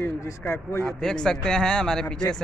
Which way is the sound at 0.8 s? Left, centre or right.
Centre.